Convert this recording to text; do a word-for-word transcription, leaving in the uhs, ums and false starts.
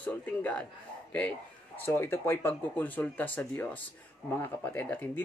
Consulting God. Okay? So ito po ay pagkukonsulta sa Diyos, mga kapatid, at hindi